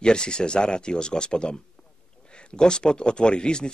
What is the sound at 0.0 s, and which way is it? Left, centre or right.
Speech, left.